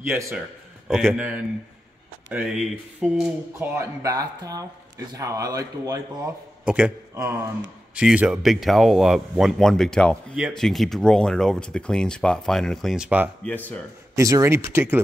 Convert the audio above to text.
Yes, sir. Okay. And then a full cotton bath towel is how I like to wipe off. Okay. So you use a big towel, one big towel. Yep. So you can keep rolling it over to the clean spot, finding a clean spot. Yes, sir. Is there any particular